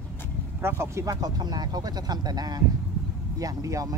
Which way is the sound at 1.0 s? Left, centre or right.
Right.